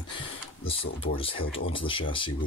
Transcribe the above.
This little board is held onto the chassis.